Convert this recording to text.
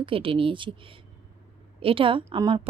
কেটে নিয়েছি। এটা আমার।